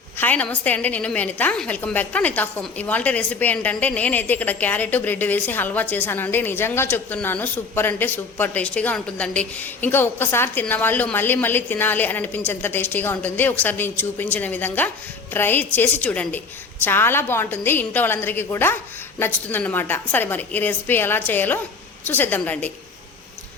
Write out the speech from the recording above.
Hi నమస్తే అండి, నేను మీ Anitha. Welcome back to Anitha home. ఇవాళ రెసిపీ ఏంటంటే, నేనైతే ఇక్కడ క్యారెట్ బ్రెడ్ వేసి హల్వా చేశానండి. నిజంగా చెప్తున్నాను, సూపర్ అంటే సూపర్ టేస్టీగా ఉంటుందండి. ఇంకా ఒక్కసారి తిన్న వాళ్ళు మళ్ళీ మళ్ళీ తినాలి అని అనిపించేంత టేస్టీగా ఉంటుంది. ఒకసారి నేను చూపించిన విధంగా ట్రై చేసి చూడండి, చాలా బాగుంటుంది. ఇంట్లో వాళ్ళందరికీ కూడా నచ్చుతుందన్నమాట. సరే మరి ఈ రెసిపీ ఎలా చేయాలో చూసేద్దాం రండి.